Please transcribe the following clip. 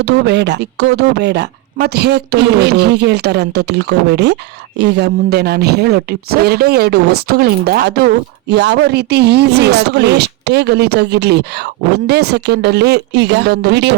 ಬೇಡ, ತಿಕ್ಕೋದು ಬೇಡ, ಮತ್ತೆ ಹೇಗೆ ತೊಳೆಯೋದು ಹೀಗೆ ಹೇಳ್ತಾರೆ ಅಂತ ತಿಳ್ಕೊಬೇಡಿ. ಈಗ ಮುಂದೆ ನಾನು ಹೇಳೋ ಟಿಪ್ಸ್ ಎರಡೇ ಎರಡು ವಸ್ತುಗಳಿಂದ ಅದು ಯಾವ ರೀತಿ ಈಸಿ, ವಸ್ತುಗಳು ಎಷ್ಟೇ ಗಲೀಜಾಗಿರ್ಲಿ, ಒಂದೇ ಸೆಕೆಂಡ್ ಅಲ್ಲಿ. ಈಗ ಒಂದು ವಿಡಿಯೋ.